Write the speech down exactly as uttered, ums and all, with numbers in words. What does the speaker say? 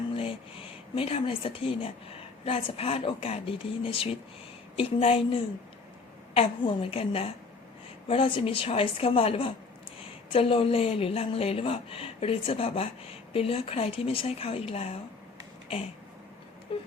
งเล ไม่ทำอะไรสักทีเนี่ย เราจะพลาดโอกาสดีๆ ในชีวิตอีกในหนึ่ง แอบห่วงเหมือนกันนะ ว่าเราจะมี choice เข้ามาหรือเปล่า จะโลเลหรือลังเลหรือเปล่า หรือจะแบบว่าไปเลือกใครที่ไม่ใช่เขาอีกแล้ว แอบ